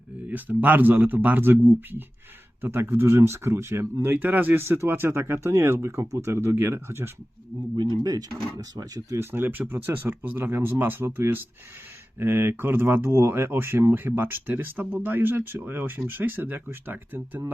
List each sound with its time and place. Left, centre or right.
0.3 s speech: right
7.8 s speech: right
8.5 s speech: right
9.1 s speech: right